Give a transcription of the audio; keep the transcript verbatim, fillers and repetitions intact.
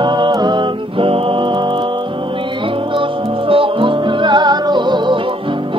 Lindos sus ojos claros.